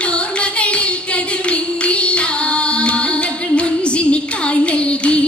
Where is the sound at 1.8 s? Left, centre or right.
Left.